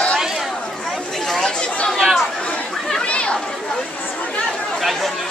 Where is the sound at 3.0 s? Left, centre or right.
Left.